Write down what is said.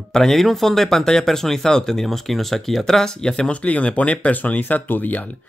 Para añadir un fondo de pantalla personalizado tendríamos que irnos aquí atrás y hacemos clic donde pone personaliza tu dial.